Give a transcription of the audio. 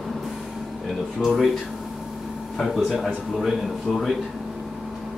And the flow rate, 5% isoflurane and the flow rate.